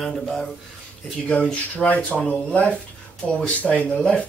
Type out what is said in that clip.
Roundabout. If you're going straight on or left, always stay in the left.